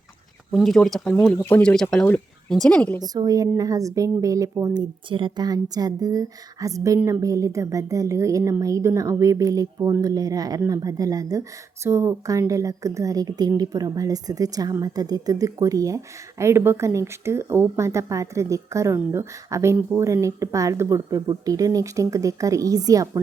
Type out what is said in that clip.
ಒಂಜಿ ಜೋಡಿ ಚಪ್ಪಲ್ ಮೂಲು, ಬೊಕ್ಕೊಂಜಿ ಜೋಡಿ ಚಪ್ಪಲ್ ಅವ್ಲು. ಎಂಚಿನ ನಿಕ್ಲೆಗ್? ಸೊ ಎನ್ನ ಹಸ್ಬೆಂಡ್ ಬೇಲೆ ಪೋವೊಂದಿಜ್ಜೆರತ, ಅಂಚಾದ್ ಹಸ್ಬೆಂಡ್ನ ಬೇಲೆದ ಬದಲು ಎನ್ನ ಮೈದುನ ಅವ್ವೇ ಬೇಲೆಗ್ ಪೋವೊಂದುಲ್ಲೆರ್ ಅರ್ನ ಬದಲಾದ್. ಸೊ ಕಾಂಡೆ ಲಕ್ಕುದು ಅರೆಗ್ ತಿಂಡಿ ಪೂರ ಬಳಸುದು, ಚಾ ಮಾತ ದೆತ್ತುದು ಕೊರಿಯೆ. ಐಡ್ ಬೊಕ ನೆಕ್ಸ್ಟ್ ಒವು ಮಾತ ಪಾತ್ರೆ ದೆಕ್ಕರುಂಡು ಅವೆನ್ ಪೂರ ನೆಟ್ಟ್ ಪಾಡ್ದ್ ಬುಡ್ಪೆ ಬುಟ್ಟಿಡ್. ನೆಕ್ಸ್ಟ್ ಎಂಕ್ ದೆಕ್ಕರೆ ಈಸಿ ಆಪುಂಡು.